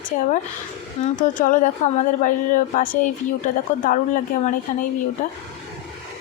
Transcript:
আবার। তো চলো দেখো আমাদের বাড়ির পাশে এই ভিউটা দেখো, দারুণ লাগে আমার এখানে এই ভিউটা।